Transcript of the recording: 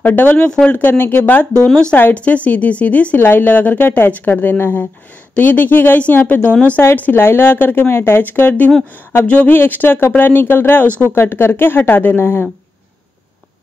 और डबल में फोल्ड करने के बाद दोनों साइड से सीधी सीधी सिलाई लगा करके अटैच कर देना है। तो ये देखिए गाइस, यहाँ पे दोनों साइड सिलाई लगा करके मैं अटैच कर दी हूँ। अब जो भी एक्स्ट्रा कपड़ा निकल रहा है उसको कट करके हटा देना है।